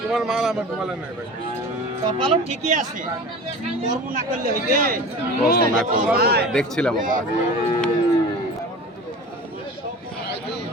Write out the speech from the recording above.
তোমার মাল আমার কপালে নাই ভাই। কপালও ঠিকই আছে, কর্ম না করলে হইবে? কর্ম না করলে হবে। দেখছিলাম আমরা।